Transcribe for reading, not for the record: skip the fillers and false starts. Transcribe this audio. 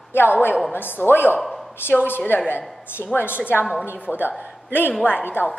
要为我们所有修学的人，请问释迦牟尼佛的另外一道。